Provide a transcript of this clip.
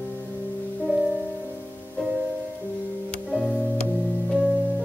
(no speech)